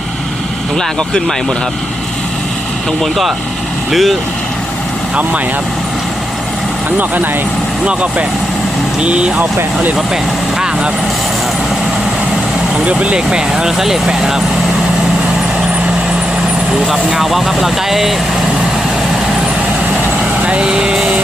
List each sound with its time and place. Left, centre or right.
0.8 s speech: centre
3.0 s speech: centre
7.0 s speech: right
9.0 s speech: centre
12.9 s speech: centre
16.9 s speech: centre
20.4 s vehicle: centre